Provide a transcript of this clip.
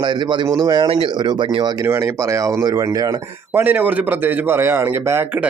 2013 വേണമെങ്കിൽ ഒരു ഭംഗി വാക്കിന് വേണമെങ്കിൽ പറയാവുന്ന ഒരു വണ്ടിയാണ്. വണ്ടീനെ കുറിച്ച് പ്രത്യേകിച്ച് പറയുകയാണെങ്കിൽ ബാക്ക്.